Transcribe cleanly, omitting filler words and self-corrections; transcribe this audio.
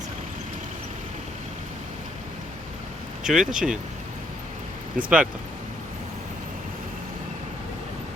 Чуєте чи ні? Інспектор.